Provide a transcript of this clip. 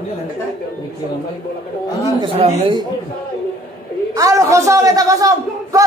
Anjing keserang deui. Aduh, kosong eta kosong.